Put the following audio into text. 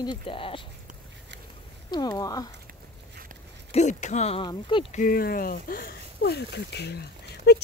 Needed that. Aw. Good calm. Good girl. What a good girl. What